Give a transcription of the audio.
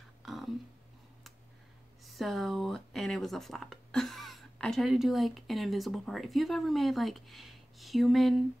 And it was a flop. I tried to do like an invisible part. If you've ever made like human